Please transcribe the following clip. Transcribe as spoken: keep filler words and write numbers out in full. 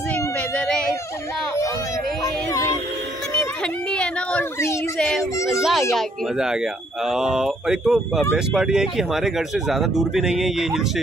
Weather है, इतना amazing, इतनी ठंडी है ना और ब्रीज है, मजा आ गया आके। मज़ा आ गया। और एक तो बेस्ट पार्ट ये है कि हमारे घर से ज़्यादा दूर भी नहीं है ये हिल।